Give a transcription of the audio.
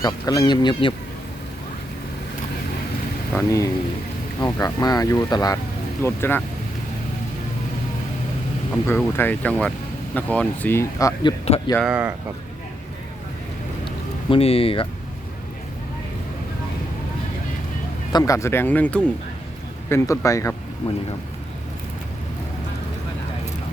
ครับกำลังเงียบเงียบเงียบ ตอนนี้ เฮากะมาอยู่ตลาดรจนะ อำเภออุทัยจังหวัดนครศรีอยุธยาครับ มื้อนี้ก็ ทำการแสดง1 ทุ่ม เป็นต้นไปครับมื้อนี้ครับ